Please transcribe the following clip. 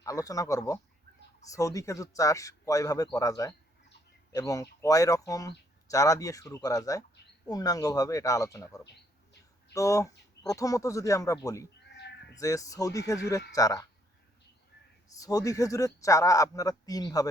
আলোচনা করব সৌদি খেজুর চাষ কয়ভাবে করা যায় এবং কয় রকম চারা দিয়ে শুরু করা যায়, পূর্ণাঙ্গভাবে এটা আলোচনা করব। তো প্রথমত যদি আমরা বলি যে সৌদি খেজুরের চারা, সৌদি খেজুরের চারা আপনারা তিনভাবে